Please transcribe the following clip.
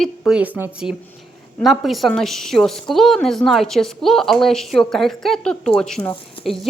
Підписниці. Написано, що скло, не знаю, чи скло, але що крихке, то точно.